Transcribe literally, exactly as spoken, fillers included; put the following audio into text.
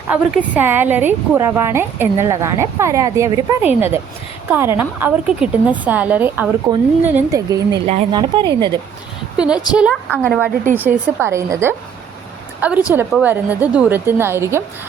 അവർക്ക് സാലറി കുറവാണ് എന്നുള്ളതാണ് പരാതി അവർ പറയുന്നത്. കാരണം അവർക്ക് കിട്ടുന്ന സാലറി അവർക്കൊന്നിനും തികയുന്നില്ല എന്നാണ് പറയുന്നത്. പിന്നെ ചില അംഗനവാടി ടീച്ചേഴ്സ് പറയുന്നത്, അവർ ചിലപ്പോൾ വരുന്നത് ദൂരത്തു നിന്നായിരിക്കും.